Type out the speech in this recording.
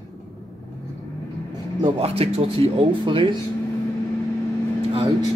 Dan wacht ik tot hij over is. Uit.